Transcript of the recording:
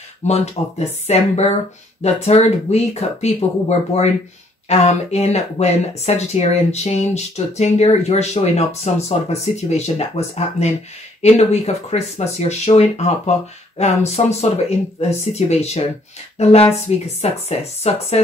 Month of December. The third week, people who were born in when Sagittarian changed to Tinder, you're showing up some sort of a situation that was happening in the week of Christmas. You're showing up some sort of a situation. The last week is success. Success.